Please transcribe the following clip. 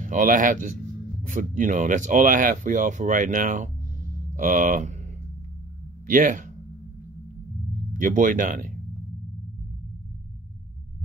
All I have to, for you know, that's all I have for y'all for right now. Yeah. Your boy Donnie.